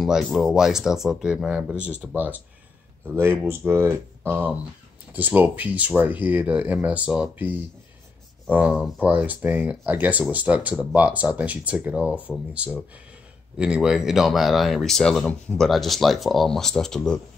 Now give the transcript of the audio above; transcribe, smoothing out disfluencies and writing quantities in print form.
Like little white stuff up there, man, but it's just the box. The label's good. This little piece right here, the MSRP price thing, I guess it was stuck to the box. I think she took it off for me. So anyway, it don't matter. I ain't reselling them, but I just like for all my stuff to look